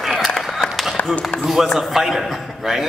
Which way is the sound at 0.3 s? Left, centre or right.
Centre.